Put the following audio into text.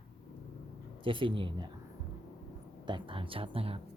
เจสซินีเนี่ย แตกต่างชัดนะครับ